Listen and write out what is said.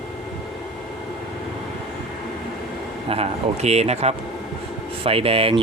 โอเคนะครับ ไฟแดง